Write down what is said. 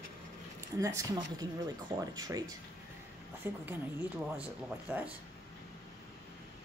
And that's come up looking really quite a treat. I think we're going to utilise it like that.